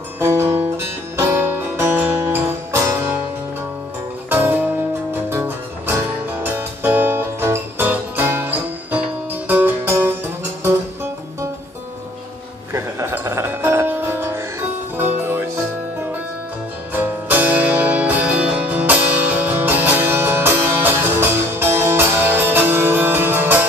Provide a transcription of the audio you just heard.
Nice, nice.